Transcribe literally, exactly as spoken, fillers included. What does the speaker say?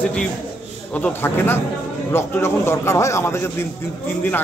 অত থাকে না। রক্ত যখন দরকার হয় আমাদেরকে দিন তিন দিন।